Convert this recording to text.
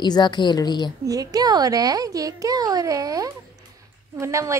ईज़ा खेल रही है। ये क्या हो रहा है, ये क्या हो रहा है? मुन्ना।